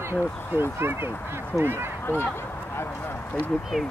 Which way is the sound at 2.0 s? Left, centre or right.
Left.